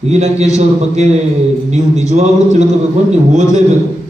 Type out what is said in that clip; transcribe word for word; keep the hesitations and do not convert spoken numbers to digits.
V Lankesh ಅವ್ರ ಬಗ್ಗೆ ನೀವು ನಿಜವಾಗ್ಲೂ ತಿಳ್ಕೋಬೇಕು ಅಂದ್ರೆ ನೀವು ಓದಲೇಬೇಕು.